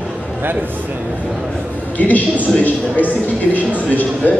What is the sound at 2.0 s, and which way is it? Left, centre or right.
Speech, left.